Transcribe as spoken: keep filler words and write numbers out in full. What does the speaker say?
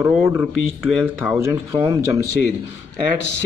Borrowed rupees twelve thousand from Jamshed at.